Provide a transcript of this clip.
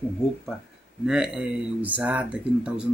Com roupa, né, usada, que não está usando.